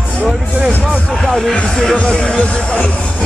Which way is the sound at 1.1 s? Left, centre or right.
Centre.